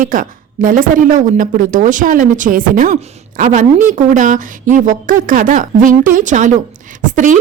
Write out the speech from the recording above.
ఇక నెలసరిలో ఉన్నప్పుడు దోషాలను చేసినా అవన్నీ కూడా ఈ ఒక్క కథ వింటే చాలు. స్త్రీ.